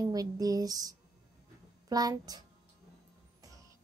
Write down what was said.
With this plant.